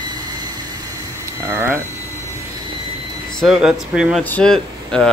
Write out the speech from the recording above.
Alright, so that's pretty much it.